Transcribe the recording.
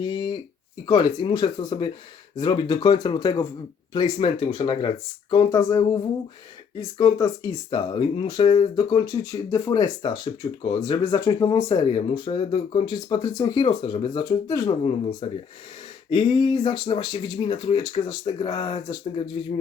I koniec. I muszę to sobie zrobić do końca lutego. Placementy muszę nagrać z konta z EUW i z konta z Ista. Muszę dokończyć The Foresta szybciutko, żeby zacząć nową serię. Muszę dokończyć z Patrycją Heroesa, żeby zacząć też nową serię. I zacznę właśnie Wiedźmina trójeczkę, zacznę grać Wiedźmina.